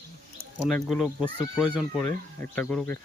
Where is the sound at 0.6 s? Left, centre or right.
Centre.